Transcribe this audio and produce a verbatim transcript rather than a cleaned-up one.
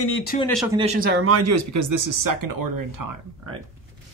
We need two initial conditions, I remind you, is because this is second order in time, right?